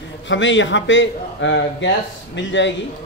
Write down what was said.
हमें यहाँ पे गैस मिल जाएगी।